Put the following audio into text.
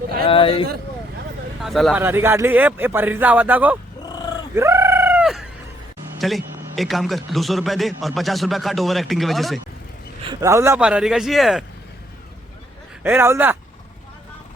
चला, फरारी काढली. ए ए, फरारीचा आवाज दाखव. चले, एक काम कर, 200 रुपया दे और 50 रुपया काट ओवर एक्टिंग की वजह से. राहुलदा, फरारी कशी आहे? ए राहुलदा.